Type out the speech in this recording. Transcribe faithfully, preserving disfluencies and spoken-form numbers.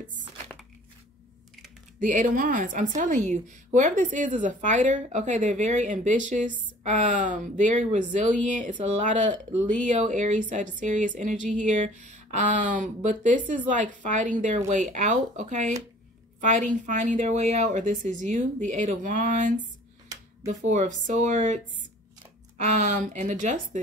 The Eight of Wands. I'm telling you, whoever this is is a fighter. Okay, they're very ambitious, um, very resilient. It's a lot of Leo, Aries, Sagittarius energy here. Um, but this is like fighting their way out, okay? Fighting, finding their way out, or this is you. The Eight of Wands, the Four of Swords, um, and the Justice.